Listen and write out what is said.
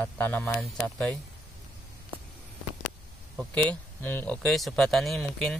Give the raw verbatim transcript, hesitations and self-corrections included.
Tanaman cabai. Oke, oke Sobat Tani, mungkin.